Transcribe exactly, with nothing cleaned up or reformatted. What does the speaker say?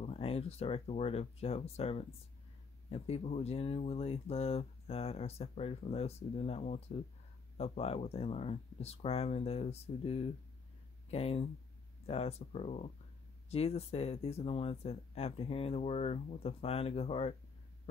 Angels direct the word of Jehovah's servants, and people who genuinely love God are separated from those who do not want to apply what they learn, describing those who do gain God's approval. Jesus said these are the ones that, after hearing the word with a fine and good heart,